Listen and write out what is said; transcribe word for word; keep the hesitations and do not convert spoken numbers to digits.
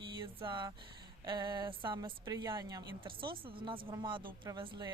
І за е, саме сприянням Інтерсосу до нас в громаду привезли.